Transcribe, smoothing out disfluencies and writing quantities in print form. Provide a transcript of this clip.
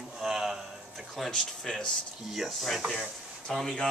The clenched fist. Yes. Right there. Tommy.